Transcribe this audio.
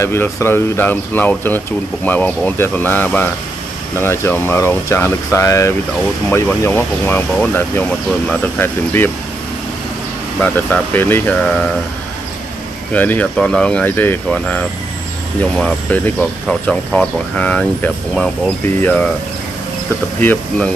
វាលស្រូវដើមត្នោតចឹងជូនពុកម៉ែបងប្អូនទស្សនាបាទហ្នឹងហើយខ្ញុំមករងចាំនៅខ្សែវីដេអូថ្មីរបស់ខ្ញុំពុកម៉ែបងប្អូនដែលខ្ញុំមកធ្វើដំណើរទៅខេត្តសៀមរាបបាទតែសារពេលនេះថ្ងៃនេះអត់ទាន់ដល់ថ្ងៃទេគ្រាន់ថាខ្ញុំពេលនេះក៏ចង់ថតបង្ហាញប្រាប់ពុកម៉ែបងប្អូនពីទិដ្ឋភាពនិង